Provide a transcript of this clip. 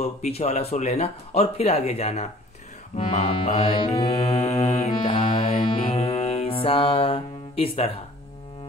पीछे वाला सुर लेना और फिर आगे जाना, मा पा नी धा नी सा, इस तरह।